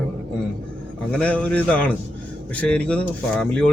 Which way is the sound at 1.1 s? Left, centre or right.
Centre.